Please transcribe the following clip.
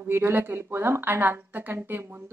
వీడియోలోకి వెళ్ళిపోదాం. అండ్ అంతకంటే ముందు